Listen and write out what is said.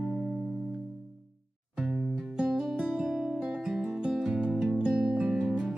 (no speech)